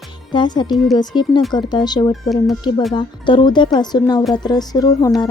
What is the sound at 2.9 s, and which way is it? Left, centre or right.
Speech, centre.